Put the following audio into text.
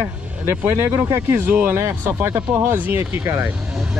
Depois nego não quer que zoa, né? Só falta pôr rosinha aqui, caralho.